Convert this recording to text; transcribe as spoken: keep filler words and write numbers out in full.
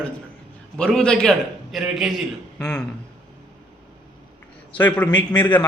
బరువు తగ్గాడు ఇరవై కేజీలు. మ్మ్. సో ఇప్పుడు మీకు మీరుగా.